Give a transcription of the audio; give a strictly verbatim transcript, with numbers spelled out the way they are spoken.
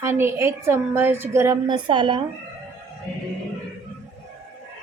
आणि एक चम्मच गरम मसाला.